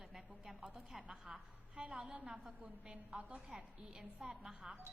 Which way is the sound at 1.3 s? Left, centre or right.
Centre.